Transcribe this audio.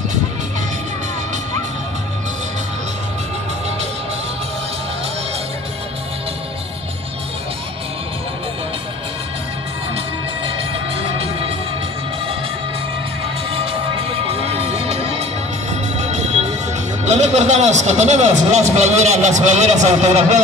Les recordamos que tenemos las playeras autografiadas.